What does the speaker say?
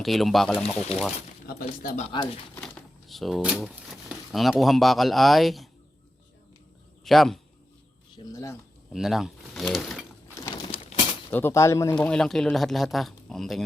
Kilong bakal ang makukuha. Kapalista bakal. So, ang nakuhang bakal ay 9. 9 na lang. 9 na lang. Okay. Tututalin mo din kung ilang kilo lahat-lahat ha. Unting.